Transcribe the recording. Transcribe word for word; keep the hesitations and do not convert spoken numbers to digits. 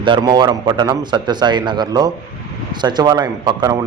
ధర్మవరం పట్టణం సత్యసాయి నగర్లో సచివాలయం పక్కన ఉన్న.